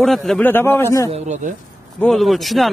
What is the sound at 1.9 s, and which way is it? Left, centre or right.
Speech, centre.